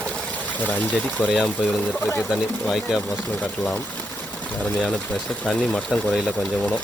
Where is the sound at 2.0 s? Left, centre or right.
Left.